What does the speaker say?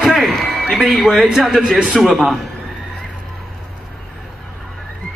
OK，你们以为这样就结束了吗？